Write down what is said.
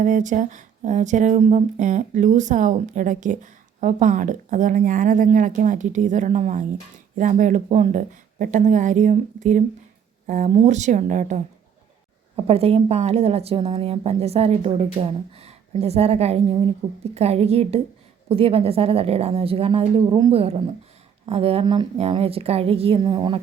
വെച്ചാൽ ചിരകുമ്പം ലൂസാവും ഇടയ്ക്ക്, അപ്പോൾ പാട്. അത് കാരണം ഞാനതങ്ങ് ഇളക്കി മാറ്റിയിട്ട് ഇതൊരെണ്ണം വാങ്ങി. ഇതാകുമ്പോൾ എളുപ്പമുണ്ട്, പെട്ടെന്ന് കാര്യവും തീരും, മൂർച്ചയുണ്ട് കേട്ടോ. അപ്പോഴത്തേക്കും പാല് തിളച്ച് വന്നു. അങ്ങനെ ഞാൻ പഞ്ചസാര ഇട്ട് കൊടുക്കുകയാണ്. പഞ്ചസാര കഴിഞ്ഞു. ഇനി കുപ്പി കഴുകിയിട്ട് പുതിയ പഞ്ചസാര തട്ടിയിടാമെന്ന് വെച്ചു. കാരണം അതിൽ ഉറുമ്പ് കയറുന്നു. അത് കാരണം ഞാൻ വിചാരിച്ചു കഴുകി ഒന്ന് ഉണക്കി.